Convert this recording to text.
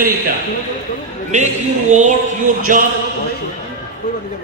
America. Make your work, your job.